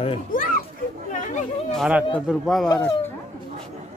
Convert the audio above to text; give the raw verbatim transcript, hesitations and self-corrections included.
Arakta dur bal arak.